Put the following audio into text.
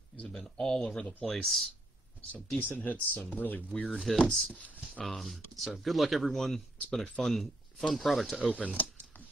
These have been all over the place. Some decent hits, some really weird hits. So good luck, everyone. It's been a fun, fun product to open.